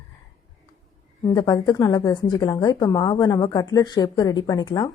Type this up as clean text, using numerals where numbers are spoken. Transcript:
இந்த பதத்துக்கு நல்லா பிசைஞ்சிக்கலாங்க. இப்போ மாவை நம்ம கட்லெட் ஷேப்புக்கு ரெடி பண்ணிக்கலாம்.